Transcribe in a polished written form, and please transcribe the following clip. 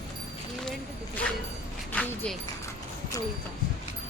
Event तिथं ते DJ होळीचा.